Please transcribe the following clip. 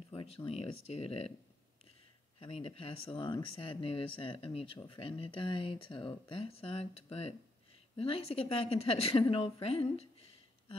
Unfortunately, it was due to having to pass along sad news that a mutual friend had died, so that sucked, but it was nice to get back in touch with an old friend.